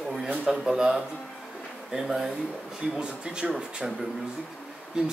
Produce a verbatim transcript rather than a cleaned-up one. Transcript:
Oriental Ballad, and I, he was a teacher of chamber music.